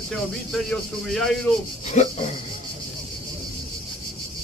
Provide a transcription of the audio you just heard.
Obitelji, ocu Mijailu.